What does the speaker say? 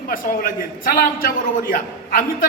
बसवावं लागेल. चला आमच्या बरोबर या. आम्ही तर.